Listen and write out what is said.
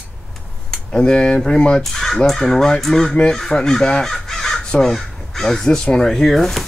And then pretty much left and right movement, front and back. So that's this one right here.